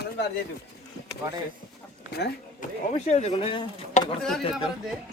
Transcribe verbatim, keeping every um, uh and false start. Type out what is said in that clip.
হ্যাঁ, অবশ্যই। দেখুন।